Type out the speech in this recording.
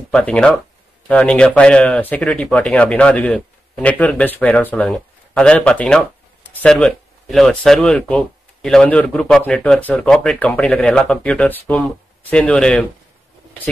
பார்த்தீங்கன்னா நீங்கள் fire security பார்த்தீங்க அப்படின்னா அது network paste firewall சொல்லாதுங்க. அதாவது பார்த்தீங்கன்னா சர்வர் இல்லை ஒரு சர்வருக்கோ இல்லை வந்து ஒரு group of networks, ஒரு கார்பரேட் கம்பெனியில் இருக்கிற எல்லா கம்ப்யூட்டர்ஸ்க்கும் சேர்ந்து ஒரு